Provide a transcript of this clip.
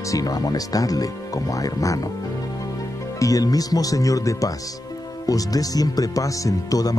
Sino amonestadle como a hermano. Y el mismo Señor de paz os dé siempre paz en toda